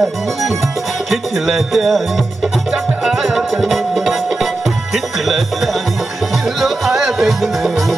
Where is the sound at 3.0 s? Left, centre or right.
Centre.